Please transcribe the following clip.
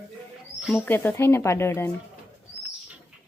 મૂકે તો થઈ ને પાડરડાને.